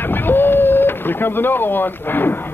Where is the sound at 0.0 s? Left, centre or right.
Left.